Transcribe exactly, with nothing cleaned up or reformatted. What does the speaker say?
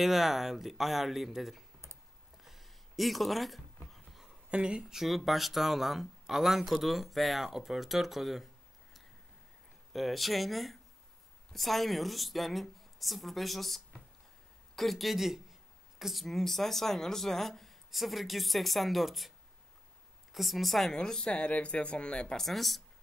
Ayarlayayım dedim. İlk olarak hani şu başta olan alan kodu veya operatör kodu e, şeyini saymıyoruz. Yani sıfır beş yüz kırk yedi kısmını misal saymıyoruz veya sıfır iki yüz seksen dört kısmını saymıyoruz. Eğer ev telefonuna yaparsanız.